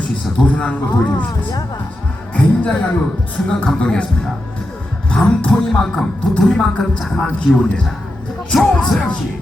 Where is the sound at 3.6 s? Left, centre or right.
Centre.